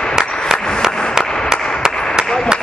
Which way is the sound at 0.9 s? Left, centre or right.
Centre.